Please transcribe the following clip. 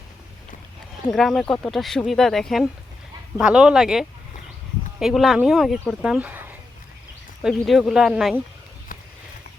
গ্রামে কতটা সুবিধা দেখেন, ভালোও লাগে। এগুলো আমিও আগে করতাম, ওই ভিডিওগুলো আর নাই।